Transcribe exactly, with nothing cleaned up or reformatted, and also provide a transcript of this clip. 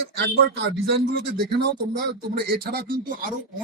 একবার ডিজাইনগুলোকে দেখে নাও তোমরা। তোমরা এছাড়া কিন্তু আরো।